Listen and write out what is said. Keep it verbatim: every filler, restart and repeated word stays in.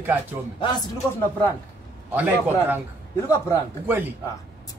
Kachome. Ah, si tulikuwa tuna prank. Wala ilikuwa prank. Ilikuwa prank. Ukweli? Ah.